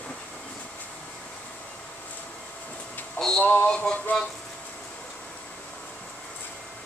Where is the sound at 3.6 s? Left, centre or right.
Centre.